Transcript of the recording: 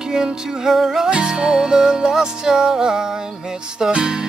Into her eyes for the last time. It's the